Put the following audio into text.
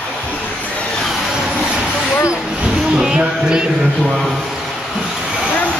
So Cat taking this one.